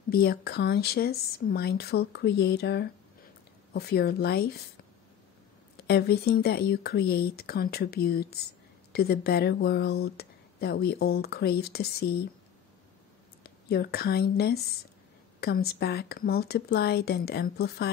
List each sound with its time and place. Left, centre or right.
0.1 s speech: left
5.9 s speech: left
13.4 s speech: left